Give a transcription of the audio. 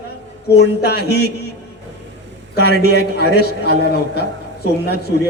कोणताही cardiac arrest आला नव्हता. सोमनाथ सूर्य.